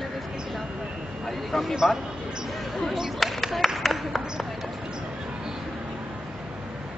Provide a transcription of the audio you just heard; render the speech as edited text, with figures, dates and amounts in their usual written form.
Are you from Nepal?